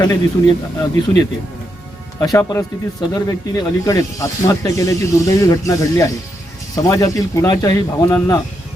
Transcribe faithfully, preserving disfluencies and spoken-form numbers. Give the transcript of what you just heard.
दिसून येत दिसून येते. अशा परिस्थितीत सदर व्यक्तीने अलीकडेच आत्महत्या केल्याची दुर्दैवी घटना घडली आहे. समाजातील कुणाच्याही भावनांना.